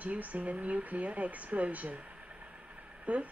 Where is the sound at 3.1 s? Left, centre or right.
Right.